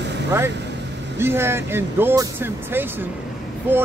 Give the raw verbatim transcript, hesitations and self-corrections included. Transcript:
Right? He had endured temptation four.